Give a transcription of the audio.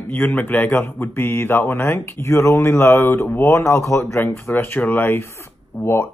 Ewan McGregor would be that one, I think. You're only allowed one alcoholic drink for the rest of your life. What